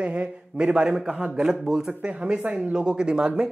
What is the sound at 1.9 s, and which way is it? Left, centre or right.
Speech, right.